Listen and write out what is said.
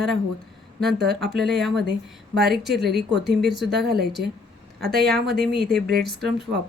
आहोत. नंतर आपल्याला यामध्ये बारीक चिरलेली कोथिंबीरसुद्धा घालायची. आता यामध्ये मी इथे ब्रेड क्रम्स वापर.